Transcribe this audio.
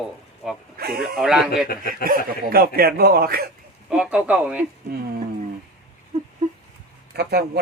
ออกสูตรเอาล่างเฮ็ด ครับผม 98บ่ออก ออก99ไหม อืมครับถ้างวด